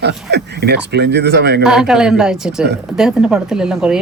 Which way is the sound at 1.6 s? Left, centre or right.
Centre.